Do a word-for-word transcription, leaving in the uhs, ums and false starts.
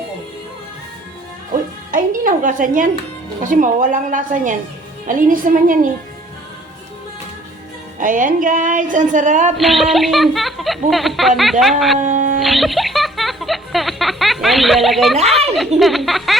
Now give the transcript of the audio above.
Uy, ay hindi na hugasan yan. Kasi mawawala ang lasa niyan. Malinis naman yan eh. Ayan guys, ang sarap ng aming buko pandan. Yan, ilalagay na. Ay!